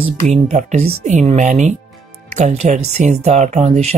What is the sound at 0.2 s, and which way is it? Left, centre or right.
Speech, centre.